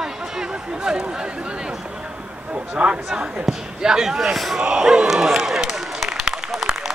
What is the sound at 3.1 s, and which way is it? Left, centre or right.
Speech, centre.